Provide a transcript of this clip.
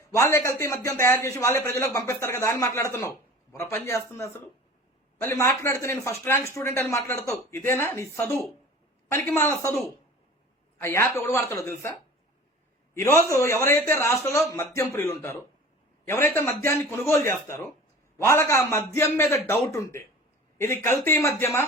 వాళ్ళే కల్తీ మద్యం తయారు చేసి వాళ్ళే ప్రజలకు పంపిస్తారు కదా అని మాట్లాడుతున్నావు. బుర్ర పని చేస్తుంది అసలు. మళ్ళీ మాట్లాడితే నేను first rank student అని మాట్లాడతావు. ఇదేనా నీ చదువు? పనికి మాల చదువు. ఆ యాప్ ఎవడు వాడతాడో తెలుసా? ఈరోజు ఎవరైతే రాష్ట్రంలో మద్యం ప్రియులు ఉంటారో, ఎవరైతే మద్యాన్ని కొనుగోలు చేస్తారో వాళ్ళకి ఆ మద్యం మీద డౌట్ ఉంటే ఇది కల్తీ మద్యమా?